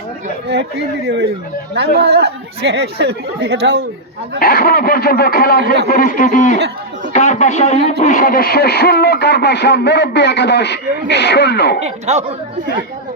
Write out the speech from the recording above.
এখনো পর্যন্ত খেলার যে পরিস্থিতি, কারপাশা ইউপি সদস্য 0, কারপাশা মুরব্বী একাদশ 0।